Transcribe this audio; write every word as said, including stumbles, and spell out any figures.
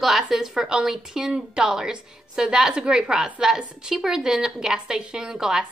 Glasses for only ten dollars. So that's a great price. That's cheaper than gas station glasses.